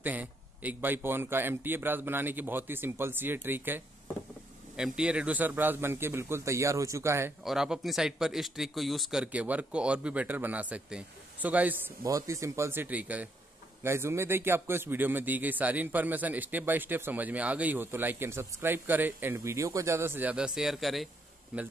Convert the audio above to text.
हैं। 1 बाई पौन का MTA brass बनाने की बहुत ही सिंपल सी ये ट्रिक है। MTA reducer brass बनके बिल्कुल तैयार हो चुका है और आप अपनी साइट पर इस ट्रिक को यूज करके वर्क को और भी बेटर बना सकते हैं। सो गाइस, बहुत ही सिंपल सी ट्रिक है। गाइस, उम्मीद है कि आपको इस वीडियो में दी गई सारी information step by step समझ में आ गई हो तो like and subscribe करें एंड वीडियो को ज़्यादा से ज़्यादा शेयर करें। मिलते।